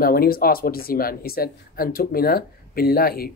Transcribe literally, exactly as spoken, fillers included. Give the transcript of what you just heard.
When he was asked what is Iman, he said, An tu'mina billahi.